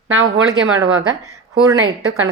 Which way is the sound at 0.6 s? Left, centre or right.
Right.